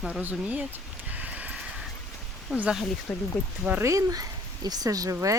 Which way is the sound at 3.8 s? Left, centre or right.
Right.